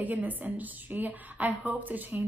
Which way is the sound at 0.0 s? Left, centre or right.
Right.